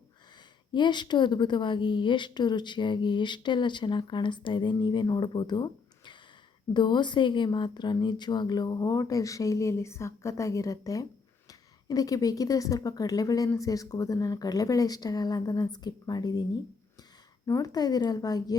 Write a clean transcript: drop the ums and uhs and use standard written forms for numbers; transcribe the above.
ಎಷ್ಟು ಅದ್ಭುತವಾಗಿ, ಎಷ್ಟು ರುಚಿಯಾಗಿ, ಎಷ್ಟೆಲ್ಲ ಚೆನ್ನಾಗಿ ಕಾಣಿಸ್ತಾ ಇದೆ ನೀವೇ ನೋಡ್ಬೋದು. ದೋಸೆಗೆ ಮಾತ್ರ ನಿಜವಾಗ್ಲೂ ಹೋಟೆಲ್ ಶೈಲಿಯಲ್ಲಿ ಸಖತ್ತಾಗಿರುತ್ತೆ. ಇದಕ್ಕೆ ಬೇಕಿದ್ದರೆ ಸ್ವಲ್ಪ ಕಡಲೆಬೇಳೆನೂ ಸೇರಿಸ್ಕೋಬೋದು. ನಾನು ಕಡಲೆಬೇಳೆ ಇಷ್ಟ ಆಗಲ್ಲ ಅಂತ ನಾನು ಸ್ಕಿಪ್ ಮಾಡಿದ್ದೀನಿ. ನೋಡ್ತಾ ಇದ್ದೀರಲ್ವ?